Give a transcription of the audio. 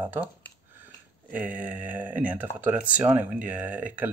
E niente, ha fatto reazione, quindi è.